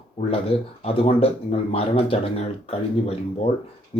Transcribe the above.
ഉള്ളത്. അതുകൊണ്ട് നിങ്ങൾ മരണച്ചടങ്ങുകൾ കഴിഞ്ഞു വരുമ്പോൾ.